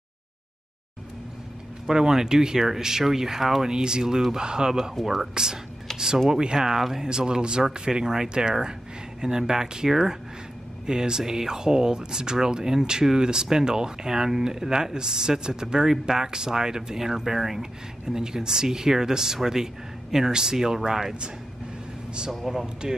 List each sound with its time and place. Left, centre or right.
1.9 s speech: centre
6.1 s speech: centre
6.4 s speech: centre
22.3 s speech: centre